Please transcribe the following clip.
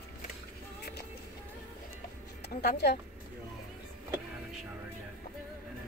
Ông tắm chưa? Yo, I haven't showered yet. And